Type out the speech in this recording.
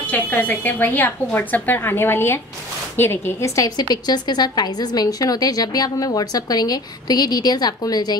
Check कर सकते हैं, वही आपको व्हाट्सएप पर आने वाली है। ये देखिए इस टाइप से पिक्चर्स के साथ प्राइजेस मेंशन होते हैं। जब भी आप हमें व्हाट्सअप करेंगे तो ये डिटेल्स आपको मिल जाएंगी।